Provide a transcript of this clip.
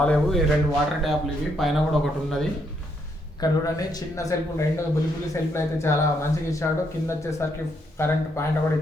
లేవు. ఈ రెండు వాటర్ ట్యాప్లు ఇవి, పైన కూడా ఒకటి ఉన్నది. ఇక్కడ చూడండి, చిన్న సెల్ఫ్, రెండు బుల్లి బుల్లి సెల్ఫ్లు అయితే చాలా మంచిగా ఇచ్చాడు. కింద వచ్చేసరికి కరెంట్ పాయింట్ కూడా.